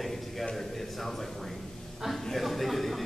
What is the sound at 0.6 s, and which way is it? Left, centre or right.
A man's voice, centre.